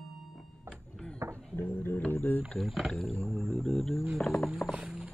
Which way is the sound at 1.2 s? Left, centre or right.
Right.